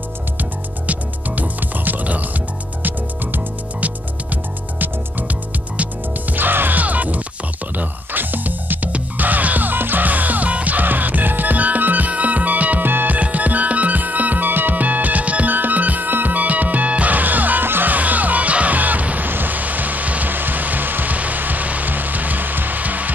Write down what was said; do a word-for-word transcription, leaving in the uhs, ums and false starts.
Oop-pa-pa-da. Oop-pa-pa-da.